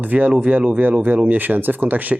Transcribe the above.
Od wielu, wielu, wielu, wielu miesięcy w kontekście